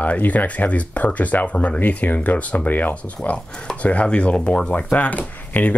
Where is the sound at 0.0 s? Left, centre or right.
Left.